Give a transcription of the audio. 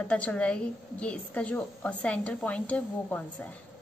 पता चल जाएगा कि ये इसका जो सेंटर पॉइंट है वो कौन सा है।